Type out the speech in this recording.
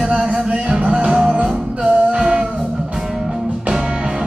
Like I've been out under.